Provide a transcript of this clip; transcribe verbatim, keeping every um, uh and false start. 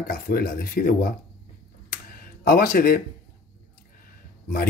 Cazuela de fideuá a base de marisco.